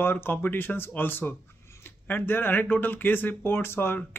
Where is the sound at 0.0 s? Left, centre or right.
Left.